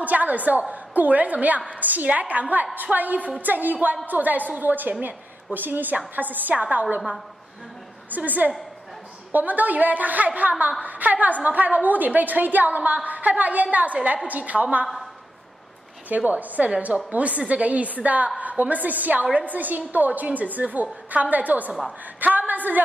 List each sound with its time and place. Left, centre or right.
0.0 s a woman's voice: right
8.1 s a woman's voice: right
16.3 s a woman's voice: right